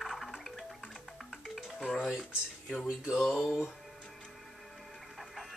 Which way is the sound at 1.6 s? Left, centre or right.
Centre.